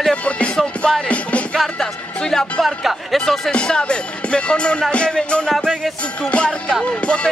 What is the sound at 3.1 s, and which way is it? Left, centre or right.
Speech, centre.